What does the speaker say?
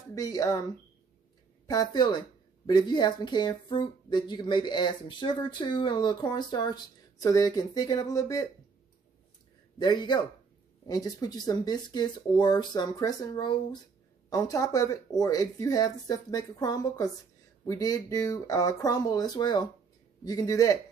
To be pie filling, but if you have some canned fruit that you can maybe add some sugar to and a little cornstarch so that it can thicken up a little bit, there you go. And just put you some biscuits or some crescent rolls on top of it, or if you have the stuff to make a crumble, because we did do crumble as well, you can do that.